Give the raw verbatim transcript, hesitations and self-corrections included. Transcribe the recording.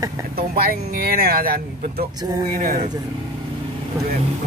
Tumpake ngene Mas, bentuk ngene.